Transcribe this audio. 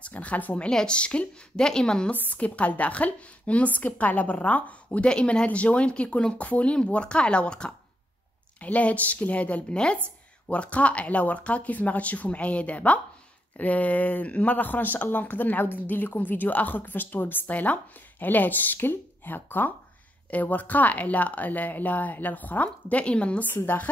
كنخالفوهم على هذا الشكل، دائما النص كيبقى لداخل والنص كيبقى على برا، ودائما هاد الجوانب كيكونوا مقفولين بورقه على ورقة على هذا الشكل هذا البنات، ورقة على ورقة كيف ما غتشوفوا معايا دابا. مرة أخرى ان شاء الله نقدر نعاود ندير لكم فيديو آخر كيفاش طوي البسطيله على هذا الشكل هكا، ورقة على الأخرى، دائما النص لداخل.